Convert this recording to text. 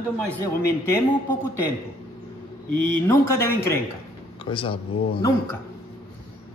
Mas aumentemos pouco tempo. E nunca deu encrenca. Coisa boa, né? Nunca.